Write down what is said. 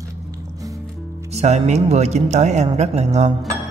Sợi miến vừa chín tới ăn rất là ngon.